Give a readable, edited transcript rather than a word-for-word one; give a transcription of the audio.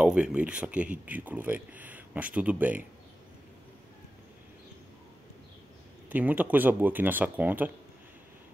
O vermelho, isso aqui é ridículo, velho. Mas tudo bem. Tem muita coisa boa aqui nessa conta.